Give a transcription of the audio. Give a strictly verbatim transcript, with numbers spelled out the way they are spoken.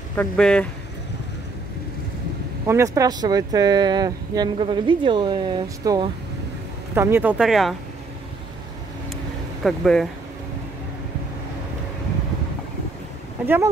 Как бы он меня спрашивает, э, я ему говорю, видел, э, что там нет алтаря. Как бы. Andiamo.